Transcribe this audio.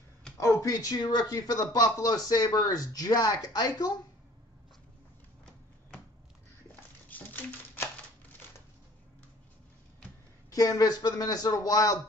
O-Pee-Chee rookie for the Buffalo Sabres, Jack Eichel. Canvas for the Minnesota Wild,